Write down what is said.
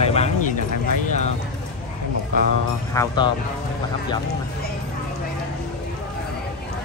Đây bán gì nè, em thấy một thao tôm rất là hấp dẫn nè.